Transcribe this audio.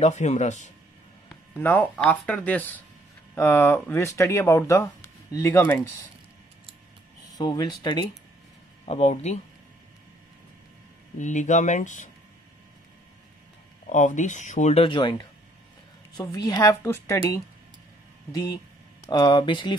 Of humerus. Now after this, we'll study about the ligaments. So we'll study about the ligaments of the shoulder joint. So we have to study the basically